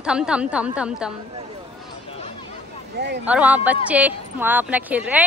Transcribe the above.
थम थम थम थम थम। और वहाँ बच्चे वहाँ अपना खेल रहे हैं।